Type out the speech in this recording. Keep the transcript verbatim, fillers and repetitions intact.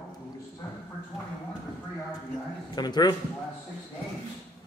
Who is seven for twenty-one with three R B Is. Coming through. Last six games.